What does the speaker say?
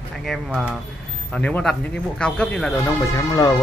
Anh em mà nếu mà đặt những cái bộ cao cấp như là Denon 7.5L.